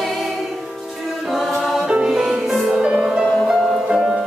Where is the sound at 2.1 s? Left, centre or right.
Centre.